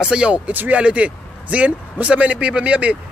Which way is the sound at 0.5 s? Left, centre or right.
Right.